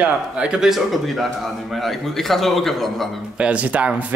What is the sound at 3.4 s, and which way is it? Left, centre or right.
Speech, centre.